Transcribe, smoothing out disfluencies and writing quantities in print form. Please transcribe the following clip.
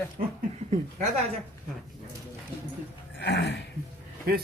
राधा, आजा।